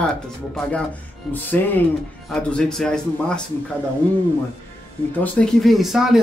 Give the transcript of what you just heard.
Vou pagar uns 100 a R$ 200 no máximo cada uma. Então você tem que ver isso. Ah,